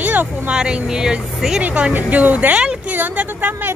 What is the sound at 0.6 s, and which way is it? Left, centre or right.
Speech, centre.